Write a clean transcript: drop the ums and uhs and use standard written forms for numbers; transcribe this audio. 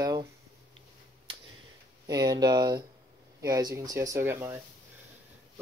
And yeah, as you can see, I still got my